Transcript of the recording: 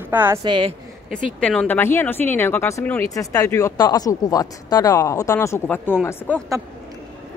Pääsee. Ja sitten on tämä hieno sininen, jonka kanssa minun itse asiassa täytyy ottaa asukuvat. Tadaa, otan asukuvat tuon kanssa kohta.